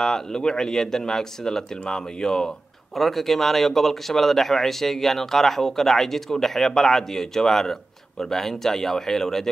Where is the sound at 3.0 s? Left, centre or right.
Centre.